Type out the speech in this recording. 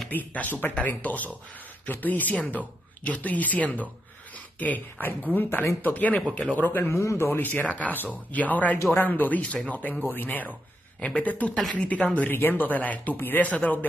Artista súper talentoso. Yo estoy diciendo que algún talento tiene porque logró que el mundo le hiciera caso. Y ahora él llorando dice: "No tengo dinero". En vez de tú estar criticando y riendo de las estupideces de los demás.